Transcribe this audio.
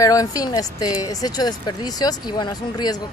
Pero en fin, es hecho desperdicios y bueno, es un riesgo.